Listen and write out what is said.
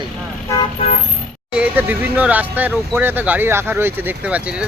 এই যে বিভিন্ন রাস্তার উপরে তো গাড়ি রাখা রয়েছে দেখতে পাচ্ছেন, এটা।